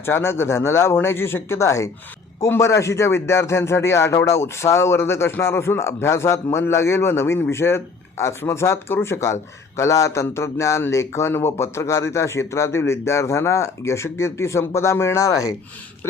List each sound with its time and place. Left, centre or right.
0.0 s speech: left